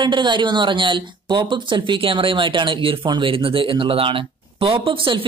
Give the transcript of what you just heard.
ഒരു കാര്യമെന്ന് പറഞ്ഞാൽ പോപ്പപ്പ് സെൽഫി ക്യാമറയുമായിട്ടാണ് ഈ ഒരു ഫോൺ വരുന്നത് എന്നുള്ളതാണ്. Popup selfie